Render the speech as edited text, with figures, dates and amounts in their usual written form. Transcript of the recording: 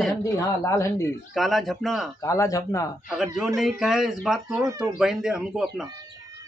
हंडी, हाँ, लाल हंडी। काला झपना। काला झपना। अगर जो नहीं कहे इस बात को तो बहन दे हमको अपना।